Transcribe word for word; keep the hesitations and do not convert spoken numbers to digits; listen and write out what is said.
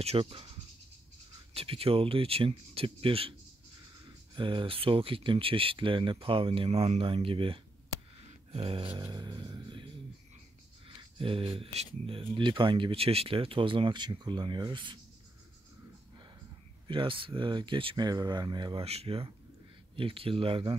Çok tip iki olduğu için tip bir e, soğuk iklim çeşitlerini Pavni, Mandan gibi, e, e, işte, Lipan gibi çeşitleri tozlamak için kullanıyoruz. Biraz e, geç meyve vermeye başlıyor. İlk yıllardan.